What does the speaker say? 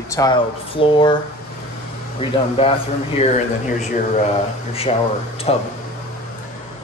Tiled floor, redone bathroom here, and then here's your shower tub.